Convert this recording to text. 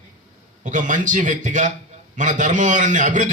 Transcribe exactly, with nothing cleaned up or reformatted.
ఒక మంచి వ్యక్తిగా మన ధర్మవరాన్ని అభివృద్ధి.